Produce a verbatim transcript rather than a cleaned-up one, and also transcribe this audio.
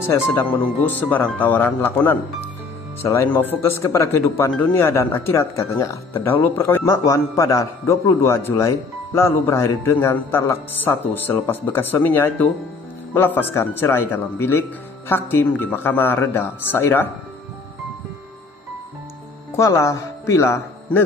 Saya sedang menunggu sebarang tawaran lakonan. Selain mau fokus kepada kehidupan dunia dan akhirat, katanya. Terdahulu perkahwinan Mak Wan pada dua puluh dua Julai lalu berakhir dengan talak satu selepas bekas suaminya itu melafazkan cerai dalam bilik hakim di Mahkamah Reda Sairah, Kuala Pilah,